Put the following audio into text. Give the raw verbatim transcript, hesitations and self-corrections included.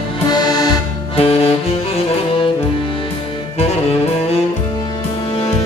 (no speech)